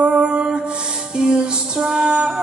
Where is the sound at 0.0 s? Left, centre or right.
Right.